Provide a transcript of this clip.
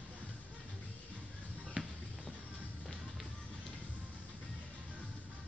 (no speech)